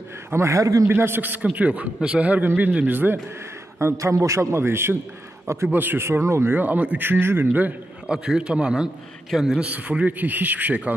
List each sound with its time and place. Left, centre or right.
0.3 s a man's voice: right
0.8 s a man's voice: right
3.9 s a man's voice: right
6.5 s a man's voice: right
8.1 s a man's voice: centre
9.3 s a man's voice: centre
9.6 s a man's voice: right